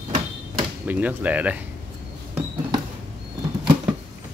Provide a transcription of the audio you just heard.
Bình nước để ở đây.